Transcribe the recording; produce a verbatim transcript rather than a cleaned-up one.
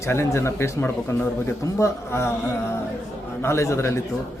ಚಾಲೆಂಜನ್ನು ಫೇಸ್ ಮಾಡ್ಬೇಕು ಅನ್ನೋದ್ರ ಬಗ್ಗೆ ತುಂಬ ನಾಲೆಜ್ ಅದರಲ್ಲಿತ್ತು.